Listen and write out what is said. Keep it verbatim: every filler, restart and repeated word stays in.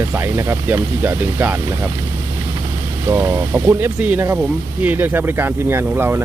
ใสนะครับ เตรียมที่จะดึงก้านนะครับ ก็ขอบคุณ FC นะครับผมที่เรียกใช้บริการทีมงานของเรานะ